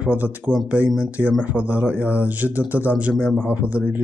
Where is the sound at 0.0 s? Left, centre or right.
Centre.